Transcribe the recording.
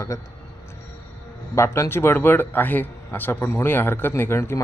भागात. बापटांची बडबड आहे असं आपण म्हणूया, हरकत नाही, कारण की.